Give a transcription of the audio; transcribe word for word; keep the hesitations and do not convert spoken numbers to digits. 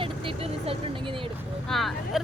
എടുത്തിട്ട് റിസൾട്ട് ഉണ്ടെങ്കിൽ നീ എടുക്കുമോ? ആ.